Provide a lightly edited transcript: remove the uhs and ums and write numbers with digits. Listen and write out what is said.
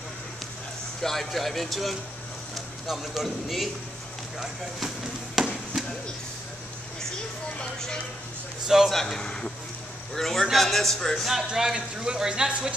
Drive, drive into him. Now I'm going to go to the knee. Drive, drive. Is he in full motion? So 1 second. We're going to work on this first. He's not driving through it, or he's not switching.